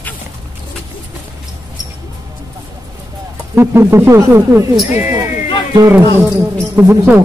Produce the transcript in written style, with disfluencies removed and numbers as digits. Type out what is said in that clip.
15 to shoot. Flores to Bunso.